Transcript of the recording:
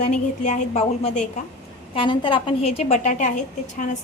घेतले आहेत बाऊलमध्ये एका. त्यानंतर आपण हे जे बटाटे आहेत ते छान असे.